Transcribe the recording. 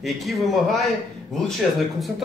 Який вимагає величезної концентрації.